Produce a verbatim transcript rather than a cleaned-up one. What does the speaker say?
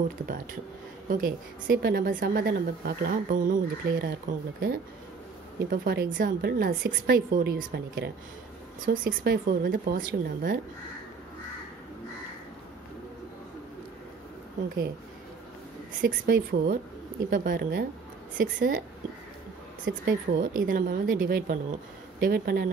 Fourth part. Okay, so இப்போ நம்ம சம்ம தான் நம்ம பார்க்கலாம். இப்போ இன்னும் கொஞ்சம் கிளியராக இருக்கும் உங்களுக்கு. இப்போ ஃபார் எக்ஸாம்பிள் நான் six by four use பண்ணிக்கிறேன். So six by four வந்து positive number. Okay, six by four. இப்போ பாருங்கள், six six by four இதை நம்ம வந்து டிவைட் பண்ணுவோம். டிவைட் பண்ண.